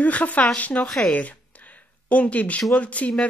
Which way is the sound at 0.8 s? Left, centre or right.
Centre.